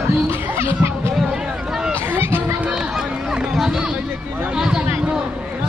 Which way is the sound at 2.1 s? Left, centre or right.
Right.